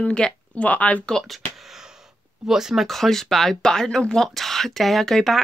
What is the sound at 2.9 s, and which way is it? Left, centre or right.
Speech, centre.